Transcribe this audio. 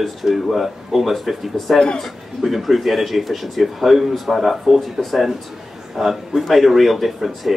To almost 50%. We've improved the energy efficiency of homes by about 40%. We've made a real difference here.